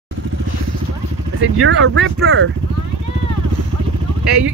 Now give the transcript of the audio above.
I said, you're a ripper. I know. Hey,